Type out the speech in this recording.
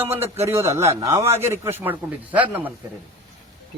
ನಮ್ಮನ್ನು ಕರೆಯೋದಲ್ಲ, ನಾವಾಗೆ ರಿಕ್ವೆಸ್ಟ್ ಮಾಡ್ಕೊಂಡಿದ್ವಿ, ಸರ್ ನಮ್ಮನ್ನು ಕರೀರಿ.